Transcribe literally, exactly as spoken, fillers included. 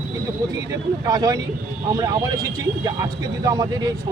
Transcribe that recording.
কিন্তু প্রতিনিধিদের কোনো কাজ হয়নি। আমরা আবার এসেছি যে আজকে যদি আমাদের এই।